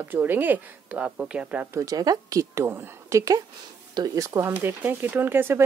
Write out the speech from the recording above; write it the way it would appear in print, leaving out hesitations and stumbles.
जोड़ेंगे तो आपको क्या प्राप्त हो जाएगा, कीटोन। ठीक है, तो इसको हम देखते हैं कीटोन कैसे।